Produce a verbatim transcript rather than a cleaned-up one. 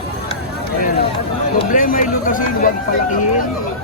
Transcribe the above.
Ayan. Problema ay lutasin, huwag palakihin.